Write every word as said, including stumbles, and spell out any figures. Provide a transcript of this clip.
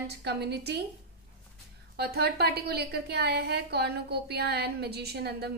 Community. और third party को लेकर के आया है Cornucopia and Magician and the।